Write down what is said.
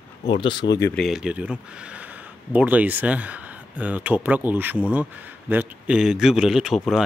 Orada sıvı gübreyi elde ediyorum. Burada ise toprak oluşumunu ve gübreli toprağı.